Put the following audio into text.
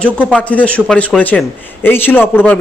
যোগ্য প্রার্থীদের সুপারিশ করেছেন। এই ছিল অপূর্বার।